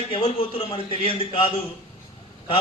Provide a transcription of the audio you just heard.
ఎవరు పోతున్నారో మనకు తెలియంది కాదు.